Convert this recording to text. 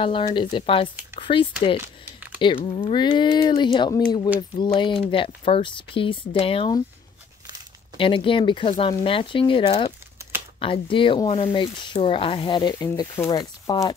I learned is if I creased it, it really helped me with laying that first piece down. And again, because I'm matching it up, I did want to make sure I had it in the correct spot.